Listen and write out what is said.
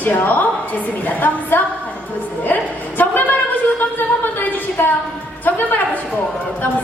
좋습니다. Thumbs up 하는 포즈. 정면 바라보시고 thumbs up 한 번 더 해주실까요? 정면 바라보시고 thumbs.